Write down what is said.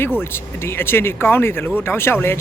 ကိုဒီအခြေအနေကောင်းနေတယ်လို့တောက်လျှောက်လဲ။